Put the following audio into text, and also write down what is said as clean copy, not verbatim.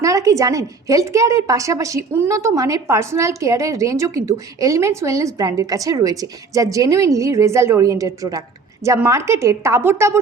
আপনারা কি জানেন, হেলথ কেয়ারের পাশাপাশি উন্নত মানের পার্সোনাল কেয়ারের রেঞ্জও কিন্তু এলিমেন্টস ওয়েলনেস ব্র্যান্ডের কাছে রয়েছে, যা genuinely result oriented product, যা মার্কেটে তাবড় তাবড়।